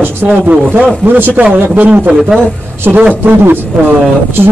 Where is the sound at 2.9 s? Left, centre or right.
Right.